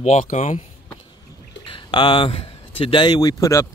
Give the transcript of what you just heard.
Walk on. Today we put up